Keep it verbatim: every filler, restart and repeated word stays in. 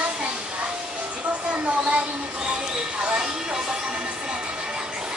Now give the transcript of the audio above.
朝には七五三のお参りに来られる可愛いお子様の姿がたくさん。